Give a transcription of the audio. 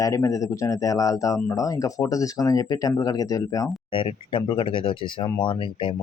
Daddy మీద అయితే కూర్చొని అయితే ఎలా వెళ్తా ఉన్నాడు. ఇంకా ఫోటో తీసుకుందని చెప్పి టెంపుల్ కాడికి అయితే వెళ్ళిపోయాం. డైరెక్ట్ టెంపుల్ కాడికి అయితే వచ్చేసాం. Morning time.